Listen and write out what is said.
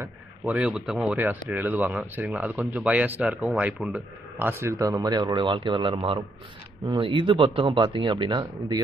ஒரே புத்தகமாக ஒரே ஆசிரியர் எழுதுவாங்க, சரிங்களா? அது கொஞ்சம் பயாஸ்டாக இருக்கவும் வாய்ப்பு உண்டு. ஆசிரியருக்கு தகுந்த மாதிரி அவருடைய வாழ்க்கை வரலாறு மாறும். இது புத்தகம் பார்த்தீங்க அப்படின்னா இந்த.